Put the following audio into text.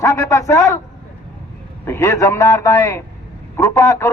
सांगत असाल तर हे जमणार नाही. कृपा करून.